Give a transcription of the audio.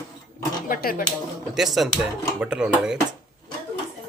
Butter, butter. तेच सांगतोय, butter लावलं लगेच.